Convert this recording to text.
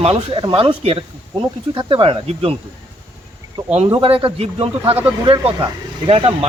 একটা মানুষ কি, এটা কোনো কিছুই থাকতে পারে না, জীবজন্তু। তো অন্ধকারে একটা জীবজন্তু থাকা তো দূরের কথা, এখানে একটা।